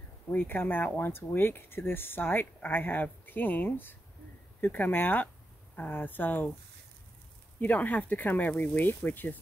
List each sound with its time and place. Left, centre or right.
0.3 s speech: left
7.6 s speech: centre